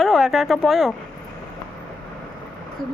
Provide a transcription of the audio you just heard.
একা একা পড়ো।